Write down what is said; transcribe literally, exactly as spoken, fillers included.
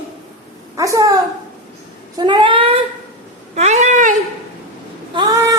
আসো সোনারা, আয় আয় আয়।